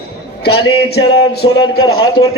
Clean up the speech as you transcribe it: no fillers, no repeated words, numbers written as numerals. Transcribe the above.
कालीचरण सोलनकर हात वरती.